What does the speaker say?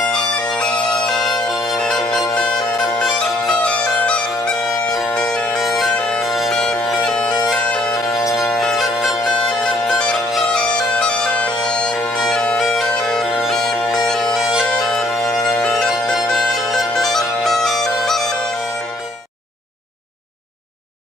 (no speech)